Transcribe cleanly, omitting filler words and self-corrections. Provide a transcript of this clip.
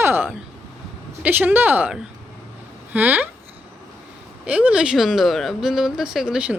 এটা সুন্দর। হ্যাঁ, এগুলো সুন্দর। আব্দুল্লাহ বলতেছে এগুলো সুন্দর।